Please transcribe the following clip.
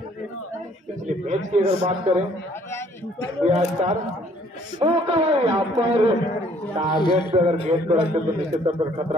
पिछले मैच की अगर बात करें, बिहार स्टार मौका है यहाँ पर टारगेट पे अगर गेंद को रखते तो निश्चित तौर पर खतरा।